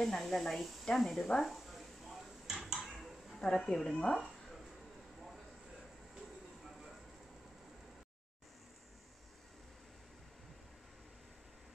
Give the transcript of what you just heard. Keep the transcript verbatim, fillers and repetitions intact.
நல்லா லைட்டாக மெதுவாக பரப்பி விடுங்க.